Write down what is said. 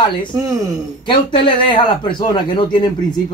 ¿Qué usted le deja a las personas que no tienen principios?